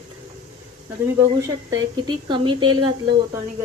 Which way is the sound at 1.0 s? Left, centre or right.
Centre.